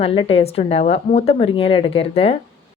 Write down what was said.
നല്ല ടേസ്റ്റ് ഉണ്ടാവുക. മൂത്ത മുരിങ്ങയില എടുക്കരുത്.